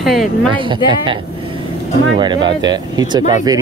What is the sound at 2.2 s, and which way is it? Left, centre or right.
Speech, centre.